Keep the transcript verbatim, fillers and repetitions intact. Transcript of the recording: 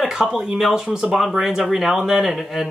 A couple emails from Saban Brands every now and then, and, and